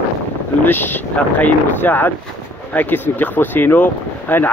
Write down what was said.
Nec aqa-yi musaɛed, akisen ggeɣ fus-inu.